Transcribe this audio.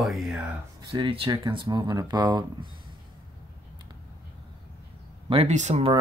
Oh yeah, city chickens moving about. Maybe some.